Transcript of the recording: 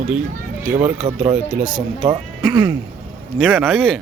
ఇది దేవరకద్ర ఎద్దుల సంత. నీవేనా ఇవి?